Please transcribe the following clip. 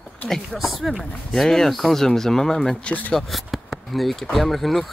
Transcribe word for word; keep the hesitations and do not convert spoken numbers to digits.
Je gaat zwemmen, hè? Ja, ja, ja, kan zwemmen, ze mama. Mijn chest gaat... Nu, ik heb jammer genoeg.